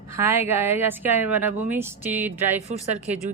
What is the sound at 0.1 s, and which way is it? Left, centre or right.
A woman's voice, centre.